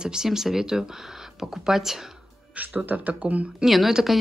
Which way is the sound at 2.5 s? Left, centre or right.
Right.